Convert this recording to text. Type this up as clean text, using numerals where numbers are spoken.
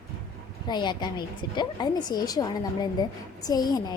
Dry ആക്കാൻ വെച്ചിട്ട് അതിന് ശേഷമാണ് നമ്മളെന്ത് ചെയ്യാനായിട്ട്.